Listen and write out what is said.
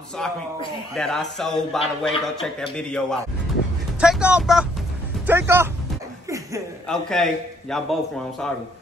Sorry that I sold, by the way. Go check that video out. Take off, bro. Take off. Okay, you all both wrong. Sorry.